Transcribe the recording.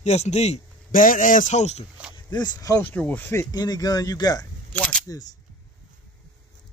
Yes, indeed. Badass holster. This holster will fit any gun you got. Watch this.